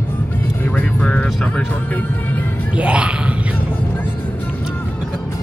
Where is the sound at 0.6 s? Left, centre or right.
Left.